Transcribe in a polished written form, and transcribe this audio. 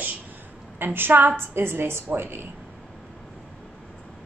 And trout is less oily.